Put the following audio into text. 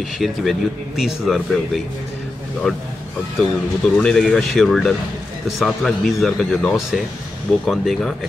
Share की value 30,000 रुपये हो गई और अब तो वो तो रोने लगेगा शेयर होल्डर। तो 7,20,000 का जो लॉस है वो कौन देगा?